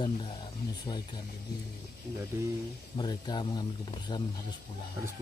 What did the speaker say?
Tidak menyesuaikan, jadi mereka mengambil keputusan harus pulang.